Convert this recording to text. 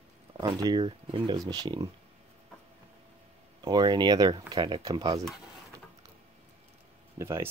onto your Windows machine or any other kind of composite device.